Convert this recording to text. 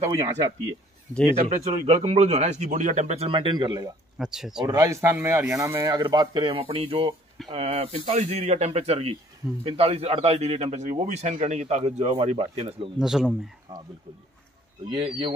वो यहाँ से आती है। ये टेम्परेचर गलकंबल जो है ना, इसकी बॉडी का टेम्परेचर मेंटेन कर लेगा। अच्छा। और राजस्थान में, हरियाणा में अगर बात करें हम अपनी जो 45 डिग्री का टेम्परेचर की, 45-48 डिग्री टेम्परेचर की, वो भी सहन करने की ताकत जो है हमारी भारतीय नस्लों में। हाँ बिल्कुल जी। तो ये।